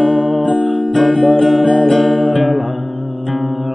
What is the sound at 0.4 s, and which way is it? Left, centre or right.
Music, left.